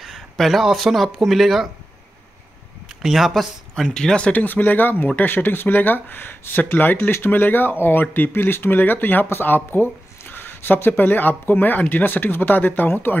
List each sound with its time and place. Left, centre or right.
0.0 s speech: centre
3.0 s speech: centre
3.9 s speech: centre
4.3 s speech: left